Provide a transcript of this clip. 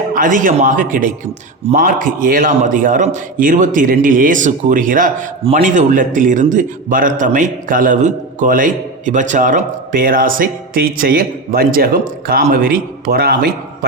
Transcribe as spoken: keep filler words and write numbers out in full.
அதிகமாக கிடைக்கும். மார்க் ஏழாம் அதிகாரம் இருபத்தி ரெண்டில் இயேசு கூறுகிறார், மனித உள்ளத்தில் இருந்து பரத்தமை, களவு, கொலை, விபச்சாரம், பேராசை, தீச்செயல், வஞ்சகம், காமவெறி, பொறாமை.